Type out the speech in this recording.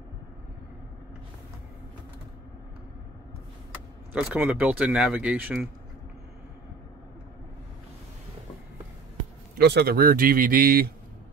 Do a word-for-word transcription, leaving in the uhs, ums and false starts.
It does come with a built-in navigation. You also have the rear D V D.